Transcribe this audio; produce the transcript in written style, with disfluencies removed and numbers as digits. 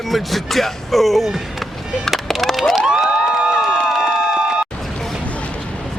Життя, оу.